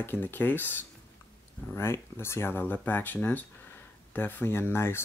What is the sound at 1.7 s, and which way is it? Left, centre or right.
Speech, left.